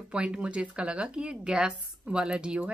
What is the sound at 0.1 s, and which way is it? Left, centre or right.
Speech, right.